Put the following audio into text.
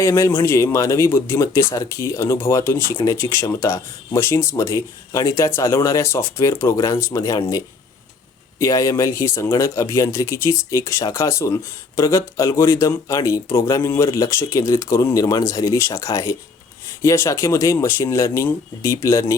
AIML म्हणजे मानवी बुद्धिमत्तेसारखी अनुभवातून शिकण्याची क्षमता मशीन्समध्ये आणि त्या चालवणाऱ्या सॉफ्टवेअर प्रोग्राम्समध्ये आणणे. AIML ही संगणक अभियांत्रिकीचीच एक शाखा असून प्रगत अल्गोरिदम आणि प्रोग्रामिंगवर लक्ष केंद्रित करून निर्माण झालेली शाखा आहे. या शाखेमध्ये machine learning, deep learning.